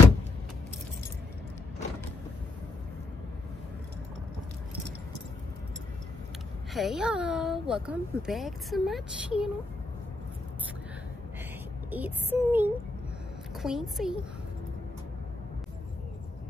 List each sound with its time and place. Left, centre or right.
6.7 s speech: centre
11.9 s speech: centre